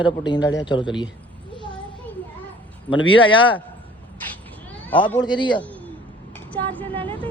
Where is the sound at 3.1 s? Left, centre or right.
Centre.